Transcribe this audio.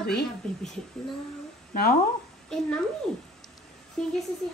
Sweet? Baby. No. No? It's nummy. Siña si.